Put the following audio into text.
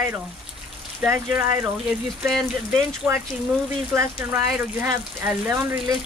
Idol. That's your idol. If you spend binge watching movies left and right, or you have a laundry list.